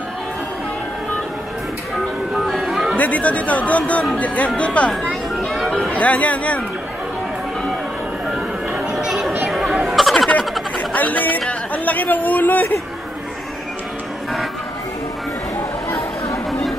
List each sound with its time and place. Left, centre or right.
2.4 s music: centre
3.0 s speech: left
8.9 s children playing: centre
9.5 s chatter: centre
9.8 s a sound: centre
10.8 s a sound: left
11.4 s speech: left